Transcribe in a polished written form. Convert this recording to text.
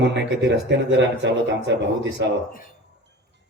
नाही, कधी रस्त्याने जर आम्ही चालत आमचा भाऊ दिसावा.